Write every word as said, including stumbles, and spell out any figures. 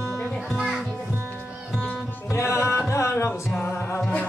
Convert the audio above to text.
Ya da rong sa.